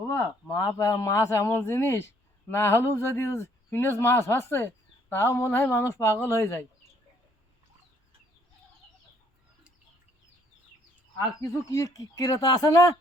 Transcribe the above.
বাবা, মাছ এমন জিনিস, না হলেও যদি শুনেস মাছ হচ্ছে, তাও মনে হয় মানুষ পাগল হয়ে যায়। আর কিছু কি ক্রেতা আছে না?